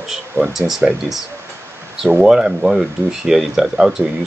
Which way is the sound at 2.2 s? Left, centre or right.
Centre.